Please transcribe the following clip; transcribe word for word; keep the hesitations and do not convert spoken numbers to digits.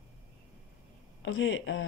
Okay.